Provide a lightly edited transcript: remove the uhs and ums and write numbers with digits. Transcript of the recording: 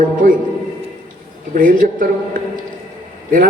పోయింది. ఇప్పుడు ఏం చెప్తారు? నేను.